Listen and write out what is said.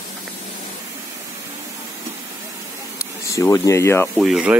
Сегодня я уезжаю.